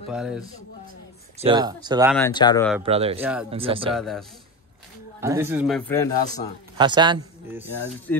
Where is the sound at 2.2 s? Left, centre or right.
Centre.